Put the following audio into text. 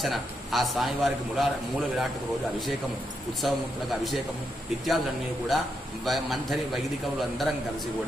ఆ స్వామివారికి మూల విరాటకు రోజు అభిషేకము, ఉత్సవమూర్తులకు అభిషేకము ఇత్యాదులన్నీ కూడా మంథని వైదికములు అందరం కలిసి కూడా.